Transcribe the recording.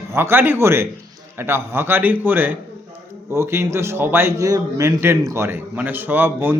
হকারি করে, একটা হকারি করে ও কিন্তু সবাইকে মেনটেন করে, মানে সব বন্ধু।